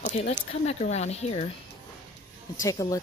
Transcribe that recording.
Okay, let's come back around here and take a look.